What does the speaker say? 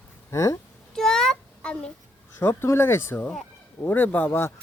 হ্যাঁ, সব আমি। সব তুমি লাগাইছো? ওরে বাবা।